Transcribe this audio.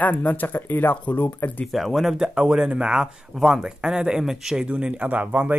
الآن ننتقل إلى قلوب الدفاع، ونبدأ أولا مع فان دايك. أنا دائما تشاهدونني أضع فان دايك.